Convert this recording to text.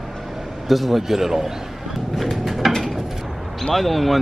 Doesn't look good at all. Am I the only one